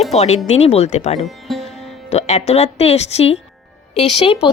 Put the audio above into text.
পরের দিনই বলতে পারো। তো এত রাত্রে এসছি, এসেই।